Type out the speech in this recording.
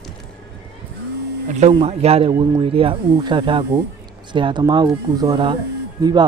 အလုပ်မှရတဲ့ဝင်ငွေတွေကဦးဦးဖျားဖျားကိုဆရာသမားကိုပူဇော်တာမိဘ။